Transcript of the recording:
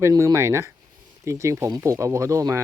เป็นมือใหม่นะ จริงๆผมปลูกอะโวคาโดมา